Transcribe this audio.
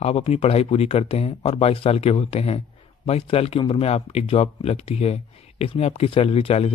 आप अपनी पढ़ाई पूरी करते हैं और 22 साल के होते हैं। 22 साल की उम्र में आप एक जॉब लगती है। इसमें आपकी सैलरी 40।